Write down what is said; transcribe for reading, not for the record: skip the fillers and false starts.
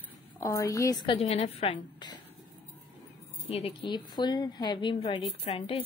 और ये इसका जो है ना फ्रंट, ये देखिए full heavy embroidered front है।